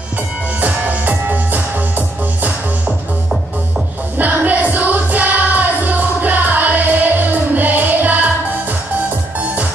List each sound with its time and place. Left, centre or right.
0.6 s music: right
4.2 s music: right